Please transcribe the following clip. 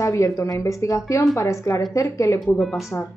Ha abierto una investigación para esclarecer qué le pudo pasar.